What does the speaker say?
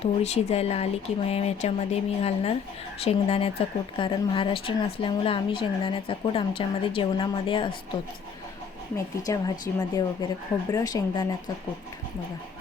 थोडी शिजायला आली की मग ह्याच्यामध्ये मी घालणार शेंगदाण्याचा कूट, कारण महाराष्ट्रीयन असल्यामुळं आम्ही शेंगदाण्याचा कूट आमच्यामध्ये जेवणामध्ये असतोच. मेथीच्या भाजीमध्ये वगैरे खोबरं, शेंगदाण्याचा कूट बघा.